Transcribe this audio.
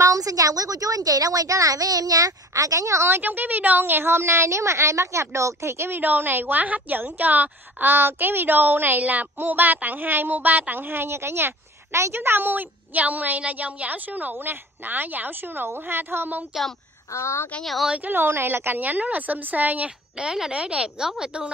Bông xin chào quý cô chú anh chị đã quay trở lại với em nha. Cả nhà ơi, trong cái video ngày hôm nay nếu mà ai bắt gặp được thì cái video này quá hấp dẫn cho cái video này là mua 3 tặng 2, mua 3 tặng 2 nha cả nhà. Đây chúng ta mua dòng này là dòng giảo siêu nụ nè. Đó, giảo siêu nụ hoa thơm bông chùm. Cả nhà ơi, cái lô này là cành nhánh rất là xum xê nha. Đế là đế đẹp, gốc là tương